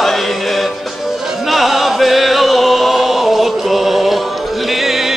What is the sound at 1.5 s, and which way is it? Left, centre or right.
Music, centre.